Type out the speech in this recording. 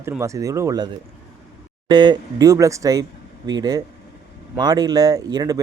Bathroom வசதியோடு உள்ளது. Duplex type வீடு. மாடியில் 2.